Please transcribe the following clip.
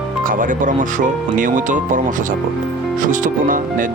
খাবারের পরামর্শ ও নিয়মিত পরামর্শ সাপোর্ট। সুস্থ পোনা, ন্যায্য।